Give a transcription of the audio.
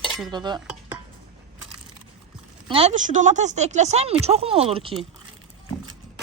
Şurada da. Nerede şu domates de eklesem mi? Çok mu olur ki?